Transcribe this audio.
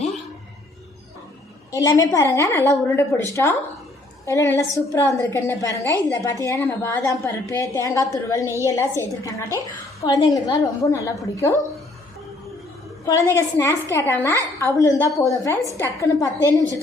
எல்லாமே பாருங்கள், நல்லா உருண்டை பிடிச்சிட்டோம். எல்லாம் நல்லா சூப்பராக வந்திருக்குன்னு பாருங்கள். இதில் பார்த்தீங்கன்னா நம்ம பாதாம் பருப்பு, தேங்காய் துருவல், நெய்யெல்லாம் சேர்த்துருக்காங்காட்டி குழந்தைங்களுக்குலாம் ரொம்ப நல்லா பிடிக்கும். குழந்தைங்க ஸ்நாக்ஸ் கேட்டாங்கன்னா அவ்வளோ இருந்தால் போதும் ஃப்ரெண்ட்ஸ். டக்குன்னு 10 நிமிஷத்தில்.